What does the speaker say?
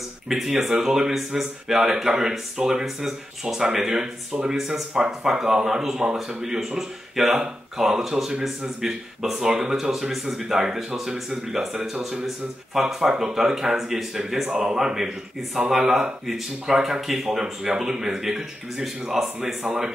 Metin yazarı da olabilirsiniz veya reklam yöneticisi de olabilirsiniz, sosyal medya yöneticisi de olabilirsiniz. Farklı farklı alanlarda uzmanlaşabiliyorsunuz ya da kanalda çalışabilirsiniz, bir basın organında çalışabilirsiniz, bir dergide çalışabilirsiniz, bir gazetede çalışabilirsiniz. Farklı farklı noktalarda kendinizi geliştirebileceğiniz alanlar mevcut. İnsanlarla iletişim kurarken keyif alıyor musunuz? Yani bunu bilmeniz gerekiyor çünkü bizim işimiz aslında insanlarla